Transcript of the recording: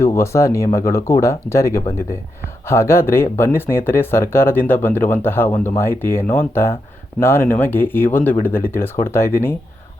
ಹೊಸ ನಿಯಮಗಳು ಕೂಡ ಜಾರಿಗೆ ಬಂದಿದೆ. ಹಾಗಾದರೆ ಬನ್ನಿ ಸ್ನೇಹಿತರೆ, ಸರ್ಕಾರದಿಂದ ಬಂದಿರುವಂತಹ ಒಂದು ಮಾಹಿತಿ ಏನು ಅಂತ ನಾನು ನಿಮಗೆ ಈ ಒಂದು ವಿಡಿಯೋದಲ್ಲಿ ತಿಳಿಸ್ಕೊಡ್ತಾ ಇದ್ದೀನಿ.